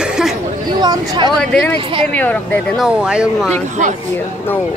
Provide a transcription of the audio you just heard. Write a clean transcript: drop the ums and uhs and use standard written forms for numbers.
You want try Ama denemek istemiyorum dedi. No, I don't want. Thank you. No.